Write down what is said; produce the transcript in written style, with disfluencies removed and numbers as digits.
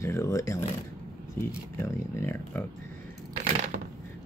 There's a little alien. See, alien in there. Okay.